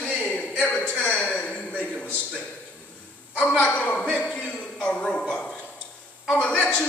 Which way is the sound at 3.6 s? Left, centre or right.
Left.